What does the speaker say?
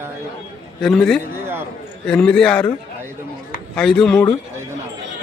8 86 53.